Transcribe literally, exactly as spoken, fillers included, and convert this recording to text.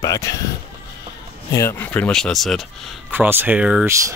Back. Yeah, pretty much that's it. Crosshairs.